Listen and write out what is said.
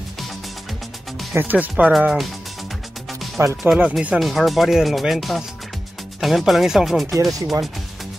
Este es para todas las Nissan Hardbody del 90. También para la Nissan Frontier es igual.